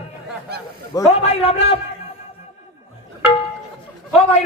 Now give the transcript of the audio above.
O by, Ram Ram. O by.